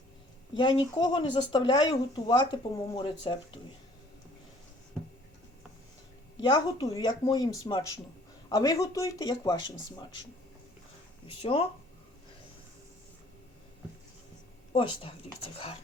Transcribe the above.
Я нікого не заставляю готувати по моєму рецептові. Я готую, як моїм смачно, а ви готуєте, як вашим смачно. І все. Ось так, дивіться, як гарно.